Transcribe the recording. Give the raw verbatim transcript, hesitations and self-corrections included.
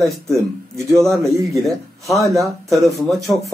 Paylaştığım videolarla ilgili hala tarafıma çok